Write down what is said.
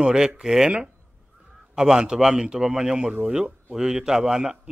Ore ekeene, abanto baminto bamanye omorero oyo oyoirete abana.